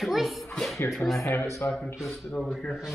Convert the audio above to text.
Twist it. Here, can I have it so I can twist it over here?